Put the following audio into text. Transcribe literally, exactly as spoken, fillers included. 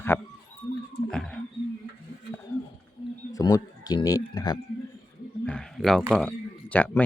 ครับ สมมุติกิ่งนี้นะครับ เราก็จะไม่